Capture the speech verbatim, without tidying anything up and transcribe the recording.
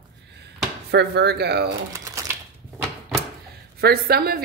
For Virgo. For some of